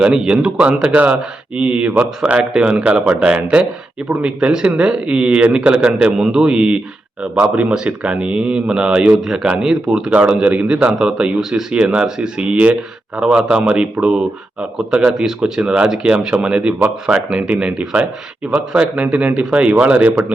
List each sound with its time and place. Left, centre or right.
0.0 s speech: centre